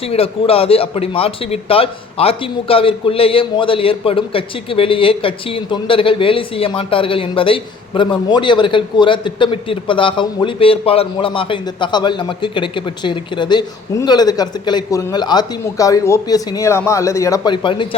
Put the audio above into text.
மாற்றிவிடக்கூடாது. அப்படி மாற்றிவிட்டால் அதிமுகவிற்குள்ளேயே மோதல் ஏற்படும். கட்சிக்கு வெளியே கட்சியின் தொண்டர்கள் வேலை செய்ய மாட்டார்கள் என்பதை பிரதமர் மோடி அவர்கள் கூற திட்டமிட்டிருப்பதாகவும் மொழிபெயர்ப்பாளர் மூலமாக இந்த தகவல் நமக்கு கிடைக்கப்பெற்று இருக்கிறது. உங்களது கருத்துக்களை கூறுங்கள். அதிமுகவில் ஓபிஎஸ் இணையலாமா அல்லது எடப்பாடி பழனிசாமி?